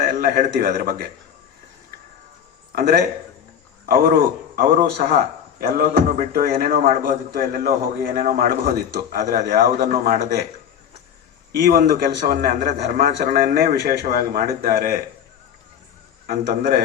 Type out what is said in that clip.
ಎಲ್ಲ ಹೇಳ್ತೀವಿ ಅದರ ಬಗ್ಗೆ. ಅಂದರೆ ಅವರು ಸಹ ಎಲ್ಲದನ್ನು ಬಿಟ್ಟು ಏನೇನೋ ಮಾಡಬಹುದಿತ್ತು, ಎಲ್ಲೆಲ್ಲೋ ಹೋಗಿ ಏನೇನೋ ಮಾಡಬಹುದಿತ್ತು. ಆದರೆ ಅದು ಯಾವುದನ್ನು ಮಾಡದೆ ಈ ಒಂದು ಕೆಲಸವನ್ನೇ, ಅಂದರೆ ಧರ್ಮಾಚರಣೆಯನ್ನೇ ವಿಶೇಷವಾಗಿ ಮಾಡಿದ್ದಾರೆ ಅಂತಂದರೆ.